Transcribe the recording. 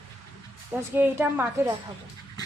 আজকে এইটা মাকে দেখাবো।